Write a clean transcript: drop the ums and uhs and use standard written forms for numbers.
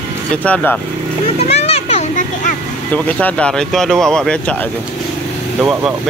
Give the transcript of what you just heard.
Pakai cadar. Teman-teman nggak tahu pakai apa? Itu pakai cadar, itu ada wak-wak becak itu. Ada wak-wak.